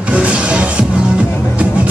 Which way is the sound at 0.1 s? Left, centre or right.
Centre.